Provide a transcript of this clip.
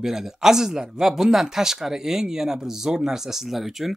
beradi. Azizlar, va bundan tashqari eng yana bir zo'r narsa sizlar uchun.